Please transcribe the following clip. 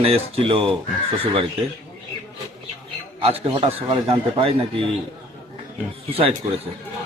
এসছিল শ্বশুরবাড়িতে। আজকে হঠাৎ সকালে জানতে পাই নাকি সুসাইড করেছে।